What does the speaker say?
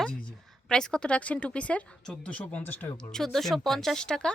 জি জি। Price কত রাখছেন two পিসের? 1450 টাকা পড়বে। 1450 টাকা।